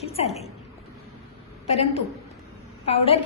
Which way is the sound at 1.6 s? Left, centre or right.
Centre.